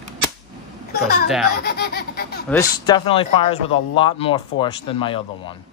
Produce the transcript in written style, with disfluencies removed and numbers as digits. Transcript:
Goes down. This definitely fires with a lot more force than my other one.